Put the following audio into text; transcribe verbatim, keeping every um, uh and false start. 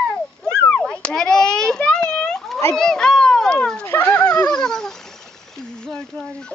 Ready? Ready? I, oh! This is so exciting.